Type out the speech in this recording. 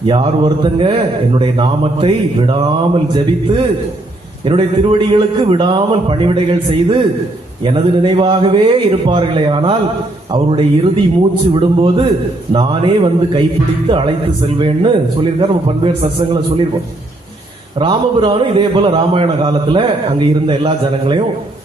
யார் ஒருத்தங்க என்னுடைய நாமத்தை விடாமல் ஜபித்து என்னுடைய திருவடிகளுக்கு விடாமல் பணிவிடைகள் செய்து எனது நினைவாகவே இருப்பார்களே ஆனால் அவருடைய இறுதி மூச்சு விடும்போது நானே வந்து கைப்பிடித்து அழைத்து செல்வேன்னு சொல்லியிருக்காரு. நம்ம பல்வேறு சத்சங்களை சொல்லியிருக்கோம். ராமபிரானும் இதே போல ராமாயண காலத்துல அங்க இருந்த எல்லா ஜனங்களையும்